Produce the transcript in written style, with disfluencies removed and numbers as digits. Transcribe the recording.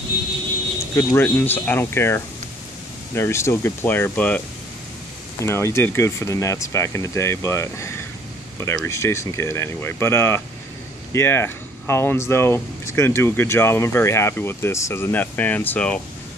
Good riddance. I don't care. Whatever, he's still a good player, but, you know, he did good for the Nets back in the day, but whatever. He's Jason Kidd anyway. But, yeah, Hollins, though, he's going to do a good job. I'm very happy with this as a Net fan, so.